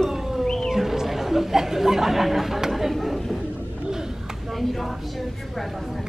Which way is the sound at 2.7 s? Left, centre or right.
Centre.